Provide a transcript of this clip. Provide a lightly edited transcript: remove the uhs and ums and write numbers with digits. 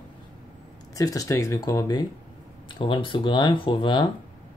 נציב את ה-2x במקום ה-b, כמובן בסוגריים, חובה.